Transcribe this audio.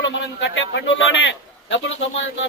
మనం కట్టే పన్నుల్లోనే డబ్బులు.